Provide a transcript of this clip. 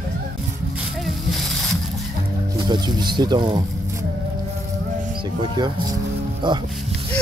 Tu me fais-tu visiter ton... C'est quoi qu'il y a? Ah!